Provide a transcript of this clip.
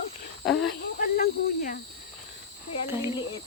Ay, Bukan lang ho niya. Kaya liliit.